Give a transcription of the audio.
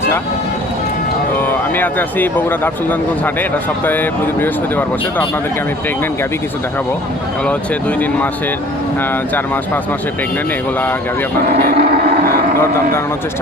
তো আমি আজ আছি বগুড়া ধাপ সুলতানগঞ্জ হাটে। এটা সপ্তাহে প্রতি বৃহস্পতিবার বসে। তো আপনাদেরকে আমি প্রেগনেন্ট গাভি কিছু দেখাবো। এগুলো হচ্ছে 2-3 মাসের, 4 মাস 5 মাসের প্রেগনেন্ট। এগুলা গাভি আপনাদেরকে দরদাম জানানোর চেষ্টা।